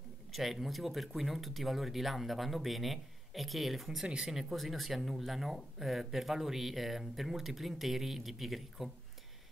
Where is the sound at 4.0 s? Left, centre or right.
Centre.